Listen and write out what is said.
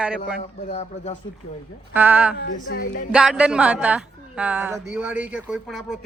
પણ. બધા આપણા જાસૂદ કહેવાય છે. હા. દેશી. ગાર્ડનમાં હતા, હા. એટલે દિવાળી કે કોઈ પણ આપણો.